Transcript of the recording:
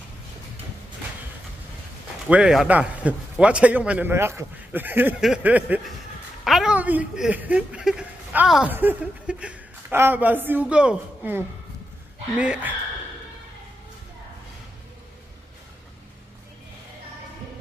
We ada, wacha hiyo maneno yako. Arobi. Ah. Ah, basi ugo. Mi.